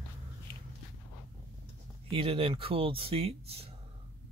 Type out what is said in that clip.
Heated and cooled seats.